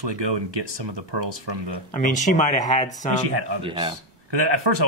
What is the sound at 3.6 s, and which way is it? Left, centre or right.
Speech, centre.